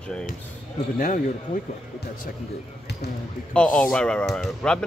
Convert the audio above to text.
James. No, but now you're the point guard with that second group. Oh, right. I've been